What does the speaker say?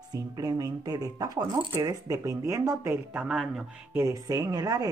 Simplemente de esta forma ustedes, dependiendo del tamaño que deseen el arete,